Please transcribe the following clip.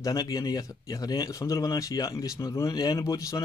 دَنَک، یعنی یَتھ سۄنٛدٕر وَنان چھِ یا اِنگلِشَس منٛز رین بو تہِ چھِ وَنان۔